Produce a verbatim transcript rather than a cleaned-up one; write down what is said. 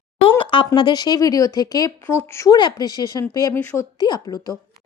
এবং আপনাদের সেই ভিডিও থেকে প্রচুর অ্যাপ্রিসিয়েশন পেয়ে আমি সত্যি আপ্লুত।